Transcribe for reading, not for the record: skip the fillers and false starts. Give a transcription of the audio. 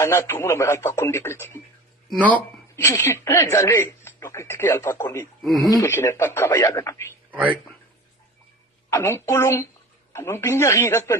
Na to mu nɔma Alpha Condé critiquer. Non. Je suis très à l'aise de critiquer Alpha Condé parce que je n'ai pas travaillé avec lui. Ouais. A nu n kolon, a nun n binyaxi, respect.